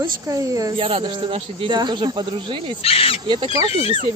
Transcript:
Я рада, что наши дети тоже подружились. И это классно же.